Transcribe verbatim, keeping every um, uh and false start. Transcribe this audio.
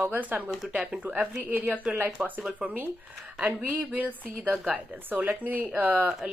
August. I'm going to tap into every area of your life possible for me, and we will see the guidance. So let me uh,